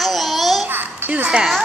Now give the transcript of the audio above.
Who's that?